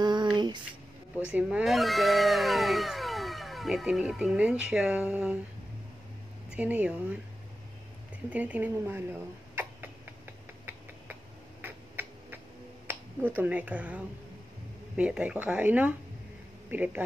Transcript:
Guys. Po si Malo, guys. May tinitingnan siya. Sino yon? Sino tinitingnan mo, Malo? Gutom na ikaw. Maya tayo kakain, no? Pilit tayo.